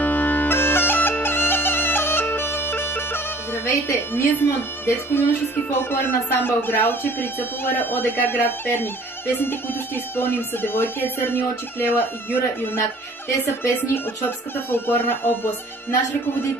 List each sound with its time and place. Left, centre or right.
0.0 s bagpipes: left
5.7 s speech: left